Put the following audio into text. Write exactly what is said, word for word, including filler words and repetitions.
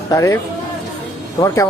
তারিফ, তোমার কেমন?